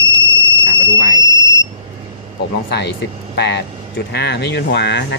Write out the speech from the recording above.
อ่ะมาดูใหม่ ผมลองใส่ 18.5 ไม่มีปัญหานะ